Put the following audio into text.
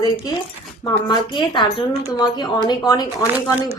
আমাদেরকে, মাম্মাকে, তার জন্য তোমাকে অনেক অনেক অনেক অনেক।